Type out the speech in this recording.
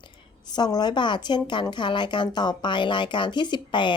200 บาทเช่นกันค่ะ รายการต่อไปรายการที่ 18